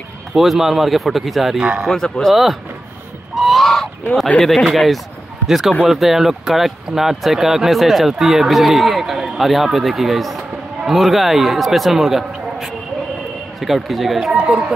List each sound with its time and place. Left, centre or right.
0.3 s speech: centre
1.9 s speech: centre
3.3 s goose: centre
4.7 s speech: centre
14.3 s speech: centre